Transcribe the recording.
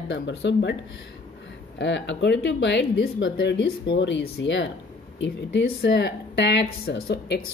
Number. So but according to mine, this method is more easier. If it is tax, so X.